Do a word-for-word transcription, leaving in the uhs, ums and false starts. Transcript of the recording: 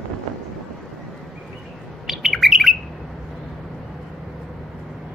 (no speech)